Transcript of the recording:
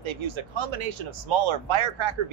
They've used a combination of smaller Firecracker